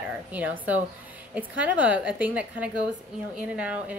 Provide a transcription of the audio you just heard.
You know, so it's kind of a thing that kind of goes, you know, in and out, in